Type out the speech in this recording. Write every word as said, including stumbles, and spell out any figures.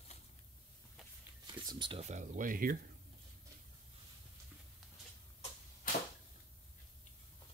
Get some stuff out of the way here.